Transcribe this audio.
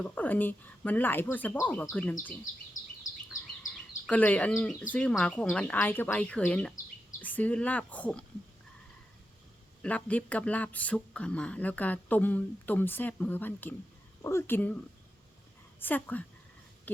ว่า เออ อันนี้มันหลายโพดซะบ่ ว่าขึ้นนำใจ ก็เลยอันซื้อมาของอันอ้ายกับอ้ายเขย อันซื้อลาบขม ลาบดิบกับลาบสุกค่ะมา แล้วก็ต้มแซ่บมาให้เพิ่นกิน เออ กินแซ่บค่ะ ก